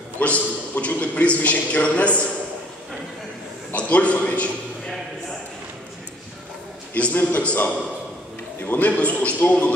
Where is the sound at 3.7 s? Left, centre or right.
Left.